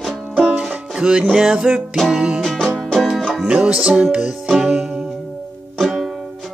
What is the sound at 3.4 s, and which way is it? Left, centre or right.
Music, right.